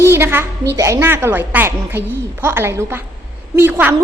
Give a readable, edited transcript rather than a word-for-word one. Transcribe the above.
นะคะ มีแต่ไอ้หน้ากระหลอยแตกมันขยี้เพราะอะไรรู้ปะ มีความ